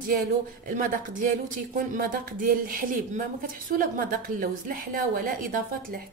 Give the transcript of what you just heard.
ديالو المذاق ديالو تيكون مذاق ديال الحليب، ما كتحسوا لا بمذاق اللوز، لا حلا ولا إضافات لا.